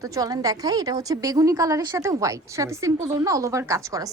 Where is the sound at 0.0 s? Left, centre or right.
Centre.